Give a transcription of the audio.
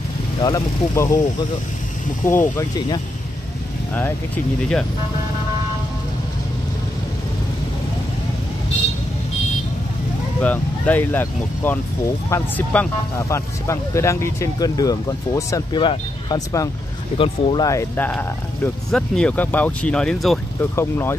Đó là một khu bờ hồ, một khu hồ các anh chị nhé. Đấy, các chị nhìn thấy chưa? Vâng, đây là một con phố Phan Xipang. Phan Xipang. Tôi đang đi trên con đường con phố Phan Xipang. Thì con phố này đã được rất nhiều các báo chí nói đến rồi. Tôi không nói.